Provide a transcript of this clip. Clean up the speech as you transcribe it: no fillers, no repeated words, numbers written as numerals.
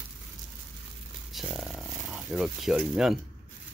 자, 이렇게 열면.